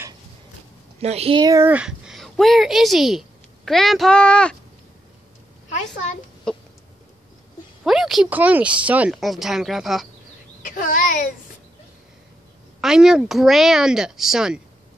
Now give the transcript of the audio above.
Not here. Where is he? Grandpa! Hi, son. Oh. Why do you keep calling me son all the time, Grandpa? 'Cause I'm your grandson.